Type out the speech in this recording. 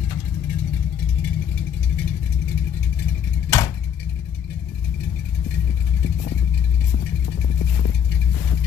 (no speech)